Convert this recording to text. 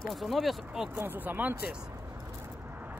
Con sus novios o con sus amantes.